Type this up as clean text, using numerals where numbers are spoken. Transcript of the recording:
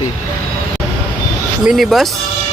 Mini bus.